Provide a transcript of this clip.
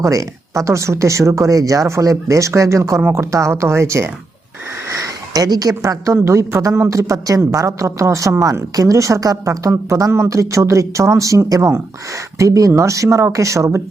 করে পাথর ছুড়তে শুরু করে, যার ফলে বেশ কয়েকজন কর্মকর্তা আহত হয়েছে। এদিকে প্রাক্তন দুই প্রধানমন্ত্রী পাচ্ছেন ভারতরত্ন সম্মান। কেন্দ্রীয় সরকার প্রাক্তন প্রধানমন্ত্রী চৌধুরী চরণ সিং এবং পিভি নরসিমা রাওকে সর্বোচ্চ